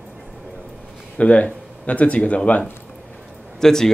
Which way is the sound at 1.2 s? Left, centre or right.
Left.